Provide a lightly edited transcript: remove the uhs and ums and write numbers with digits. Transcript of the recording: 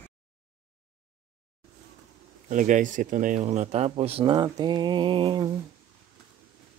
Hello guys, ito na yung natapos natin.